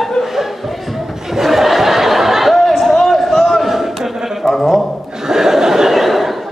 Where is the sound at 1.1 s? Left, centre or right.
Centre.